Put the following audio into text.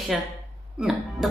No, do